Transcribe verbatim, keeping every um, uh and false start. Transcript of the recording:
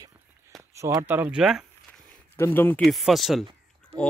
सो हर तरफ जो है गंदम की फसल।